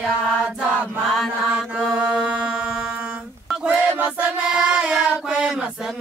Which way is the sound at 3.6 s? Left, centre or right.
Centre.